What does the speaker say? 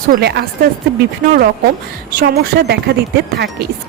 হলে আস্তে আস্তে বিভিন্ন রকম সমস্যা দেখা দিতে থাকে।